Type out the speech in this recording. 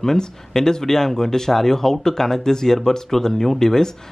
Means in this video I am going to share you how to connect these earbuds to the new device.